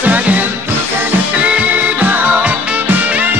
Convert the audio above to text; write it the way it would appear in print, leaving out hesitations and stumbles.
Again, who can it be now?